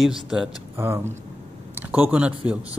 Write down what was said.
Gives that coconut feel.